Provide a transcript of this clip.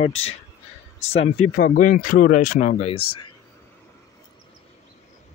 What some people are going through right now, guys.